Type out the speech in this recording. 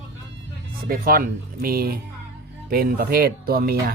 สเปคอนมี เป็นประเภทตัวเมีย